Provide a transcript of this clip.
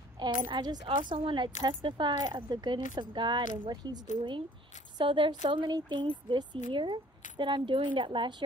And I just also want to testify of the goodness of God and what He's doing. So there's so many things this year that I'm doing that last year.